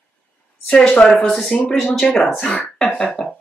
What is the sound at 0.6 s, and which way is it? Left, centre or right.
Speech, centre.